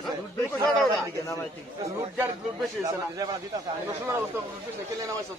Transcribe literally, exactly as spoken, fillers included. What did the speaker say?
লুট গাড়ি লুট বেশি হয়েছে না, রসুনের অবস্থা লুট বেশি কেলে নামাইছো।